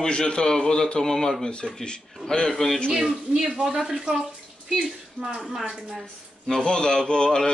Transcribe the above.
Mówi, że to woda to ma magnes jakiś, a ja go nie czuję. Nie, nie woda, tylko filtr ma magnes. No woda, bo ale.